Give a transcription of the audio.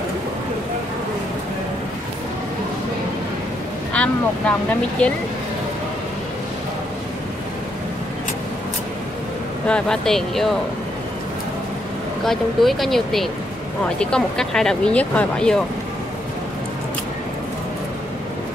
Âm 1 đồng 59. Rồi bỏ tiền vô. Coi trong túi có nhiêu tiền. Rồi chỉ có một cắc 2 đồng duy nhất thôi, bỏ vô.